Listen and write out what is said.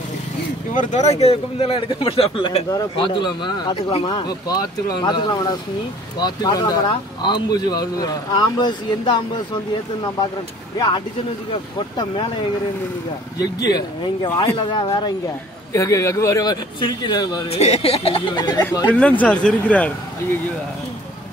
இவர் துறை குமிந்தெல்லாம் எடுக்க மாட்டாப்ல. பாத்துக்கலாமா? பாத்துக்கலாமா? பாத்துக்கலாம். பாத்துக்கலாமாடா சுனி? பாத்துக்கலாம்டா. ஆம்பூஸ் வருதுடா. ஆம்பஸ் எந்த ஆம்பஸ் வந்து ஏத்துன்னு நான் பாக்குறேன். ஏன் அடிச்சுன்னு வச்சுக்க, கொட்டை மேல ஏகிறேன்னு வச்சுக்க. எங்கே? இங்க வாயில தான், வேற இங்க. எங்க வர சிரிக்கிறார் பாரு. வில்லன் சார் சிரிக்கிறார். ஐயோ.